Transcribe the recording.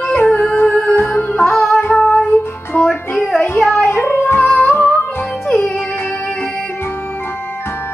ลืมอะไร หมดเยื่อใยรักจริง